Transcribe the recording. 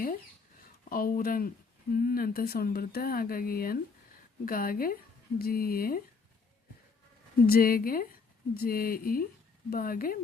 ಔರಂಗ್, ನ್ ಅಂತ ಸೌಂಡ್ ಬರುತ್ತೆ, ಹಾಗಾಗಿ ಎನ್. ಗಾಗೆ GA, ಜೆಗೆ JE, ಬಾಗೆ.